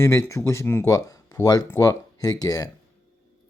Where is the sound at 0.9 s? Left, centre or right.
Left.